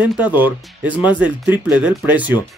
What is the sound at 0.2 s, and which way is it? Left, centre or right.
Speech, centre.